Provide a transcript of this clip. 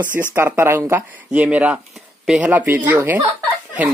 कोशिश करता रहूंगा। ये मेरा पहला वीडियो है।